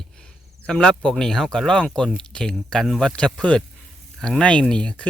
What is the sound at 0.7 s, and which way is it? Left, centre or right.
Speech, centre.